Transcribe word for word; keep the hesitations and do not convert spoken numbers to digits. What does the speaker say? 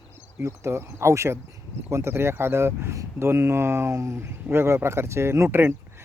युक्त औषध, कोणतं तरी एखादं दोन वेगवेगळ्या प्रकारचे न्यूट्रेंट.